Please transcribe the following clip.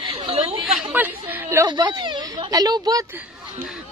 Lobot. Nalubot.